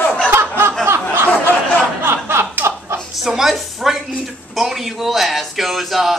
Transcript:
So my frightened, bony little ass goes,